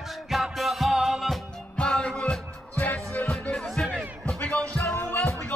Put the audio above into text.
Got the Harlem, Hollywood, Jackson, Mississippi. We gon' show up, we gon'